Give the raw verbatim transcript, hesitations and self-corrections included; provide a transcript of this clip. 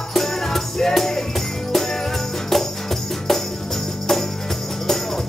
When I say when.